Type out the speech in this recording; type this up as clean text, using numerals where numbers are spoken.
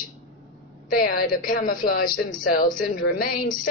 They either camouflage themselves and remain